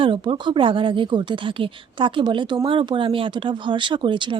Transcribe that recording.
ওপর খুব রাগারাগি করতে থাকে। তাকে বলে, তোমার ওপর আমি এতটা ভরসা করেছিলাম।